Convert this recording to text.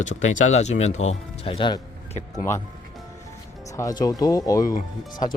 적당히 잘라주면 더 잘 자라겠구만. 사조도 어유 사조.